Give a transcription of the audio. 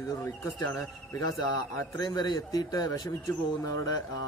ഇതൊരു റിക്വസ്റ്റ് ആണ്. Because അത്രയും വരെ എത്തിയിട്ട് വിഷമിച്ചു പോകുന്നവരുടെ